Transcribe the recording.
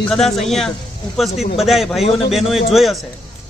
કદાચ અહીંયા ઉપસ્થિત બધાએ ભાઈઓ અને બહેનોએ જોઈ હશે.